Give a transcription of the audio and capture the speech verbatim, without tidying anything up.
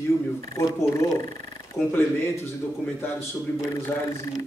Filme, incorporou complementos e documentários sobre Buenos Aires e